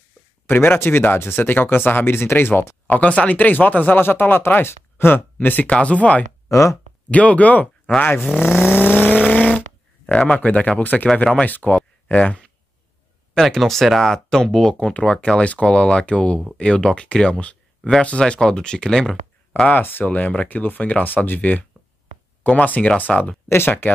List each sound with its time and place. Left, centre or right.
0.5 s speech: left
2.9 s speech: left
5.7 s speech: left
6.5 s speech: left
7.1 s speech: left
8.7 s vehicle: left
9.3 s a sound: left
10.1 s speech: left
10.8 s speech: left
13.3 s speech: centre
18.2 s speech: centre
19.7 s speech: left
20.1 s speech: left
23.5 s speech: left